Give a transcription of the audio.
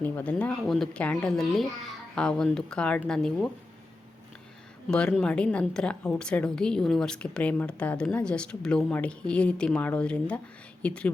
ನೀವು ಅದನ್ನು ಒಂದು ಕ್ಯಾಂಡಲಲ್ಲಿ ಆ ಒಂದು ಕಾರ್ಡನ್ನ ನೀವು ಬರ್ನ್ ಮಾಡಿ, ನಂತರ ಔಟ್ಸೈಡ್ ಹೋಗಿ ಯೂನಿವರ್ಸ್ಗೆ ಪ್ರೇ ಮಾಡ್ತಾ ಅದನ್ನು ಜಸ್ಟ್ ಬ್ಲೋ ಮಾಡಿ. ಈ ರೀತಿ ಮಾಡೋದ್ರಿಂದ ಈ.